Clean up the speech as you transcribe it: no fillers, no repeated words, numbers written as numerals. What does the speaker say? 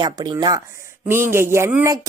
அப்படின்னா நீங்க என்ன